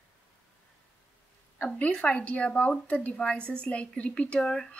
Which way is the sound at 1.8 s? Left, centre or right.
Centre.